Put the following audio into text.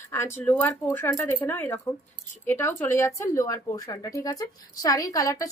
And lower পোর্শনটা দেখে নাও এরকম, এটাও চলে যাচ্ছে লোয়ার পোর্শনটা, ঠিক আছে। শাড়ির কালারটা।